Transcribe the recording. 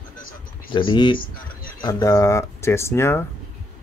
Jadi ada chestnya.